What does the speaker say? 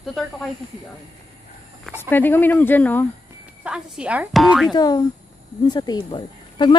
Tutor ko kayo sa CR. Pwede uminom dyan, oh. Saan sa CR? Hindi, dito. Dun sa table. Pag